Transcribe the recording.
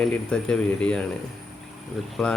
വേണ്ടി എടുത്തുവച്ച വീഡിയോ ആണ്. ഇപ്പോഴാണ്.